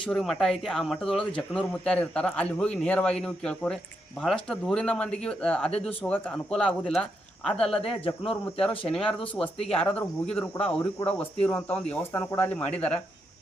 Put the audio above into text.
ಮಠ ಐತಿ. ಆ ಮಠದೊಳಗೆ ಜಕ್ನೂರು ಮುತ್ಯಾರು ಇರ್ತಾರೆ. ಅಲ್ಲಿ ಹೋಗಿ ನೇರವಾಗಿ ನೀವು ಕೇಳ್ಕೊರಿ. ಬಹಳಷ್ಟು ದೂರಿನ ಮಂದಿಗೆ ಅದೇ ದಿವಸ ಹೋಗಕ್ಕೆ ಅನುಕೂಲ ಆಗೋದಿಲ್ಲ. ಅದಲ್ಲದೆ ಜಕ್ನೂರು ಮುತ್ಯಾರು ಶನಿವಾರ ದಿವಸ ವಸ್ತಿಗೆ ಯಾರಾದರೂ ಹೋಗಿದ್ರು ಕೂಡ ಅವ್ರಿಗೆ ಕೂಡ ವಸ್ತಿ ಇರುವಂಥ ಒಂದು ದೇವಸ್ಥಾನ ಕೂಡ ಅಲ್ಲಿ ಮಾಡಿದ್ದಾರೆ.